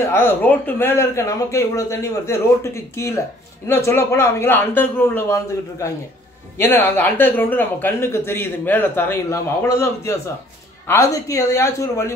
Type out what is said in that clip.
அதாவது ரோட்டு மேலே இருக்க நமக்கே இவ்வளோ தண்ணி வருது, ரோட்டுக்கு கீழே இன்னும் சொல்ல போனால் அவங்களாம் அண்டர் கிரவுண்டில் வாழ்ந்துக்கிட்டு இருக்காங்க. ஏன்னா அந்த அண்டர் கிரவுண்டு நம்ம கண்ணுக்கு தெரியுது, மேலே தரை இல்லாமல், அவ்வளோதான் வித்தியாசம். அதுக்கு எதையாச்சும் ஒரு வழி.